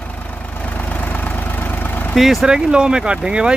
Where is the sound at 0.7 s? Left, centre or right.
Left.